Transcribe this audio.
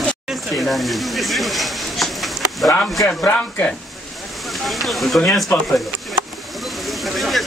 Bramkę, bramkę! Tylko nie spal tego.